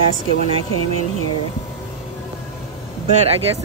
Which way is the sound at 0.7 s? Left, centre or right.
Right.